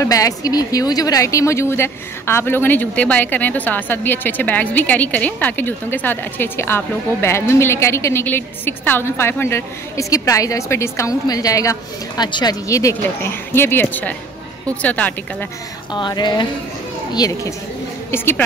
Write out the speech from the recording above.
Bags की भी huge variety मौजूद है। आप लोगों ने जूते बाय कर रहे हैं तो साथ साथ भी अच्छे अच्छे बैग्स भी कैरी करें ताकि जूतों के साथ अच्छे अच्छे आप लोगों को बैग भी मिले कैरी करने के लिए। 6500 इसकी प्राइस है, इस पर डिस्काउंट मिल जाएगा। अच्छा जी, ये देख लेते हैं, ये भी अच्छा है, खूबसूरत आर्टिकल है। और ये देखिए जी, इसकी।